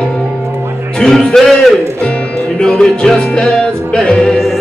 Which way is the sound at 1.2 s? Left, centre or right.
Centre.